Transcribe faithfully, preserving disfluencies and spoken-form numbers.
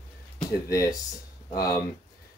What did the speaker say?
to this. Um,